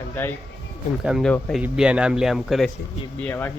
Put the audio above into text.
જાય. કેમ કે આમ જો હજી બે આમ લે આમ કરે છે, એ 2 વાગી.